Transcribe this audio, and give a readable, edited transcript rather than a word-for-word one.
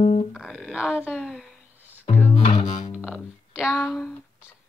Another scoop of doubt.